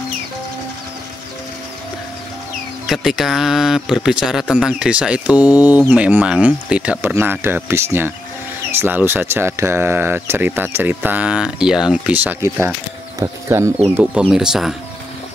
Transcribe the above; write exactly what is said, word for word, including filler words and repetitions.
Ketika berbicara tentang desa itu memang tidak pernah ada habisnya. Selalu saja ada cerita-cerita yang bisa kita bagikan untuk pemirsa.